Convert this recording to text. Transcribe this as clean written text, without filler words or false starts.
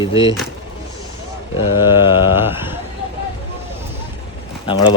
ഇത് നമ്മുടെ.